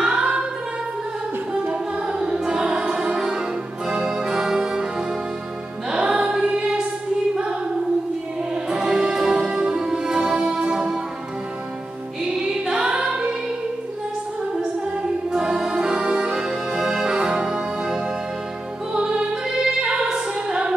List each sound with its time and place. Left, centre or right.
0.0 s singing: centre
1.5 s a capella: right
2.1 s music: centre
6.3 s choir: centre
8.6 s music: centre
12.2 s music: centre
14.6 s music: right
16.3 s music: centre